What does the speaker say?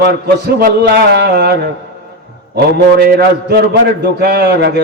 আমার কসম আল্লাহর, ওমরের রাজ দরবারে ঢোকার আগে।